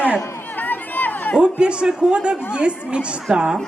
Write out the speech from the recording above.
У пешеходов есть мечта.